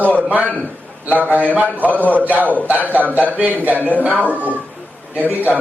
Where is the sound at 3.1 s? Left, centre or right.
Right.